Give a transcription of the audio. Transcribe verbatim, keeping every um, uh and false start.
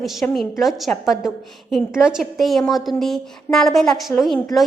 విషయం ఇంట్లో చెప్పొద్దు. ఇంట్లో చెప్తే ఏమవుతుంది? నలభై లక్షలు ఇంట్లో.